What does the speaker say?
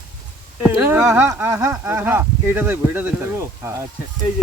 আহা আহা আহা, এইটা যাইবো, এটা যাইবো। হ্যাঁ। আচ্ছা, এই যে।